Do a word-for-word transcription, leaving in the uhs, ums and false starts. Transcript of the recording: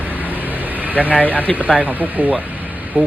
ยังไงอธิปไตยของพวกกูอ่ะ กู